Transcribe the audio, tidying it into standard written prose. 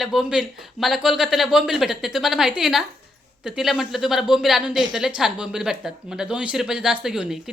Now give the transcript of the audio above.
बोंबील मला कोलकात्याला बोंबील भेटत नाही, तुम्हाला माहिती आहे ना. तर तिला म्हटलं तुम्हाला बोंबील आणून दे, इथं लय छान बोंबील भेटतात. म्हटलं 200 रुपयाचे जास्त घेऊन ये.